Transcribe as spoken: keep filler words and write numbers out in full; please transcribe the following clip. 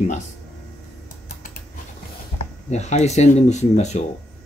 ます。で、配線で結びましょう。